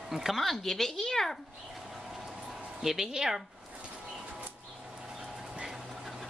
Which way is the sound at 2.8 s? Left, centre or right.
Centre.